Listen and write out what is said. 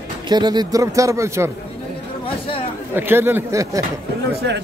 كاين اللي ضرب حتى 4 شهور، كاين اللي.